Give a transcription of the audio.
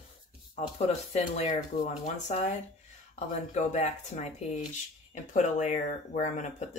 I'll put a thin layer of glue on one side. I'll then go back to my page and put a layer where I'm going to put the